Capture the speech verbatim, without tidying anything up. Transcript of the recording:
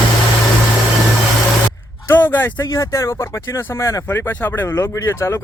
તો ગાઈસ, થઈ ગયો અત્યારે બપોર પછીનો સમય અને ફરી પાછો આપણે વ્લોગ વિડીયો ચાલુ.